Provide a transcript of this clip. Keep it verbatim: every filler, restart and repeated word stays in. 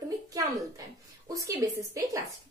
में क्या मिलता है, उसके बेसिस पे क्लासिफिकेशन।